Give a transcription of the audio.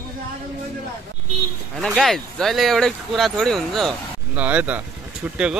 होइन गाइज, जहिले एउटै कुरा थोरै हुन्छ। ल है त, छुट्टेको।